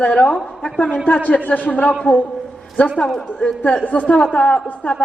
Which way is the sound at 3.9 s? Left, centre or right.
Left.